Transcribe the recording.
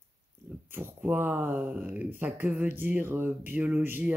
Pourquoi, enfin, que veut dire biologie?